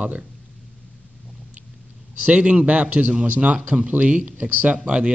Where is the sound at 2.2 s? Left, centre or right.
Right.